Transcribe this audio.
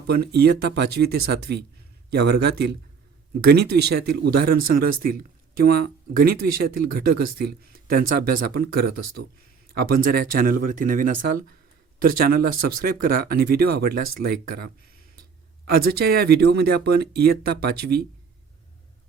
आपण इयत्ता पाचवी ते सातवी या वर्गातील गणित विषयातील उदाहरण संग्रह असतील किंवा गणित विषयातील घटक असतील, त्यांचा अभ्यास आपण करत असतो. आपण जर या चॅनलवरती नवीन असाल तर चॅनलला सबस्क्राईब करा आणि व्हिडिओ आवडल्यास लाईक करा. आजच्या या व्हिडिओमध्ये आपण इयत्ता पाचवी.